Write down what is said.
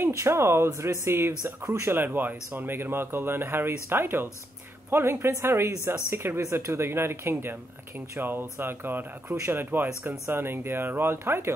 King Charles receives crucial advice on Meghan Markle and Harry's titles. Following Prince Harry's secret visit to the United Kingdom, King Charles got crucial advice concerning their royal titles.